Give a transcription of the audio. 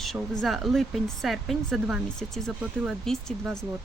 За липень-серпень за 2 місяці заплатила 202 злоти.